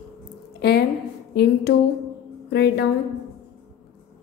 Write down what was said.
M into, write down.